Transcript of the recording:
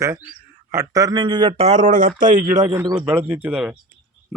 ಆ ಟರ್ನಿಂಗಿಗೆ ಟಾರ್ ರೋಡ್ಗೆ ಹತ್ತ ಈ ಗಿಡ ಗೆಂಟೆಗಳು ಬೆಳೆದು ನಿಂತಿದ್ದಾವೆ.